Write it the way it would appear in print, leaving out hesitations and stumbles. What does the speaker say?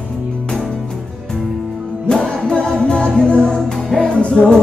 Knock, knock, knocking on heaven's door.